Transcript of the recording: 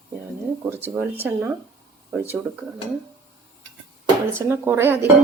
ഞാൻ കുറച്ച് വെളിച്ചെണ്ണ ഒഴിച്ചു കൊടുക്കുകയാണ്. വെളിച്ചെണ്ണ കുറേ അധികം.